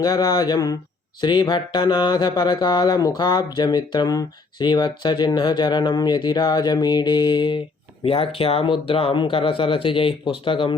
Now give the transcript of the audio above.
శ్రీభట్టనాథ పరకాల ముఖాబ్జమిత్రం శ్రీవత్సచిహ్నచరణం యతిరాజమీడే. వ్యాఖ్యాముద్రాం కరసరసిజైః పుస్తకం.